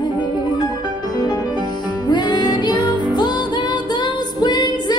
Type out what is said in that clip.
When you fold out those wings.